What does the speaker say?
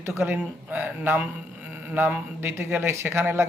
মৃত্যুকালীন নাম নাম দিতে গেলে সেখানে লাগে।